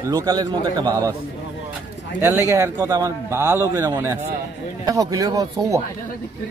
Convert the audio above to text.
লোকালের মতো একটা ভাব আছে, এর লেগে এর কথা আমার ভালো করে মনে আছে। দেখো কিলো।